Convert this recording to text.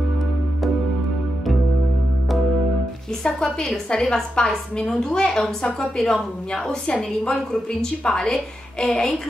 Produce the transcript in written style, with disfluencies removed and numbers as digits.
Il sacco a pelo Salewa Spice -2 è un sacco a pelo a mummia, ossia nell'involucro principale è incluso